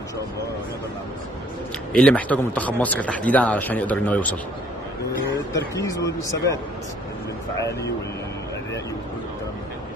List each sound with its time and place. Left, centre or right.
1.9 s a man's voice: centre
5.5 s speech: centre